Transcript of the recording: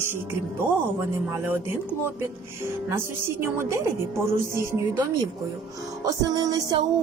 Ще й крім того, вони мали один клопіт. На сусідньому дереві поруч з їхньою домівкою оселилися.